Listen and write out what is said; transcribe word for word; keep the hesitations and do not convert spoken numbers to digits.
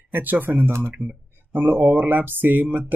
H of എന്നും തന്നിട്ടുണ്ട്. നമ്മൾ overlap save method.